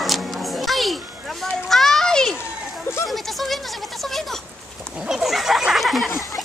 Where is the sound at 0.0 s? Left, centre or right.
Centre.